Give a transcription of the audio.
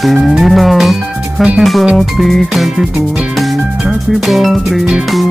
Ila. Happy birthday, happy birthday, happy birthday to.